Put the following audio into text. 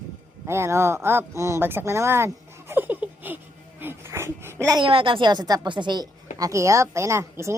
Ayan, oh, up, bagsak na naman. Bilang niyo mga kamsi, oh, so tapos na si Aki, up, ayan na, gising.